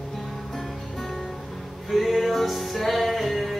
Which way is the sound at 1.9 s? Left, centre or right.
Centre.